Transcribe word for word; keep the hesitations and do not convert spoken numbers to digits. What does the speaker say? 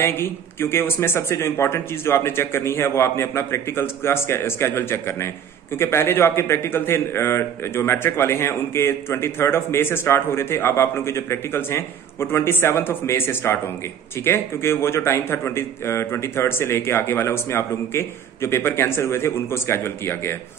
आएगी, क्योंकि उसमें सबसे जो इंपॉर्टेंट चीज जो आपने चेक करनी है वो आपने अपना प्रैक्टिकल का स्केड्यूल चेक करना है, क्योंकि पहले जो आपके प्रैक्टिकल थे जो मैट्रिक वाले हैं उनके twenty third of May से स्टार्ट हो रहे थे। अब आप लोगों के जो प्रैक्टिकल्स हैं वो twenty seventh of May से स्टार्ट होंगे, ठीक है, क्योंकि वो जो टाइम था twenty twenty third से लेके आगे वाला, उसमें आप लोगों के जो पेपर कैंसिल हुए थे उनको स्केड्यूल किया गया है।